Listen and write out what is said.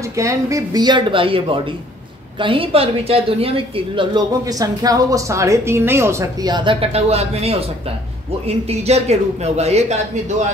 Can be beared by a body. कहीं पर भी चाहे दुनिया में लोगों की संख्या हो वो 3.5 नहीं हो सकती, आधा कटा हुआ आदमी नहीं हो सकता, वो इंटीजर के रूप में होगा, एक आदमी, दो।